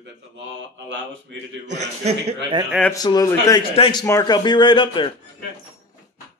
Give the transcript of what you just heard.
That the law allows me to do what I'm doing right now. Absolutely. Thanks, Mark. I'll be right up there. Okay.